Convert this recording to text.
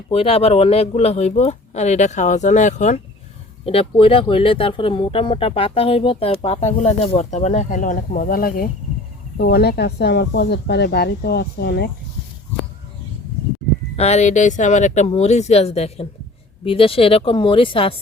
পয়রা আবার অনেকগুলো হইব, আর এটা খাওয়া যায় না এখন। এটা পয়রা হইলে তারপরে মোটা মোটা পাতা হইব, তার পাতাগুলা দিয়ে ভর্তা বানায় খাইলে অনেক মজা লাগে। তো অনেক আছে আমার পজেট পারে, বাড়িতেও আছে অনেক। আর এটা হচ্ছে আমার একটা মরিচ গাছ, দেখেন বিদেশে এরকম মরিচ আছে।